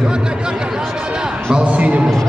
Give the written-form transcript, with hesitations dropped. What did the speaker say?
Балл синему.